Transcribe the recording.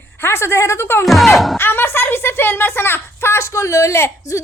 হাসো যে হেটা তো কম না। আমার সার্ভিসে ফেল মারছে না, ফাঁস করলে হইলে যদি।